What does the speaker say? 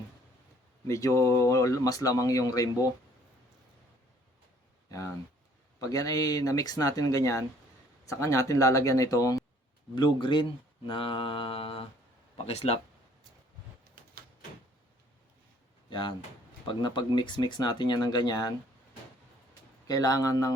Medyo mas lamang yung rainbow. Yan. Pag yan ay na-mix natin ganyan, saka natin lalagyan itong blue-green na pakislap. Yan. Pag napag-mix-mix natin yan ng ganyan, kailangan ng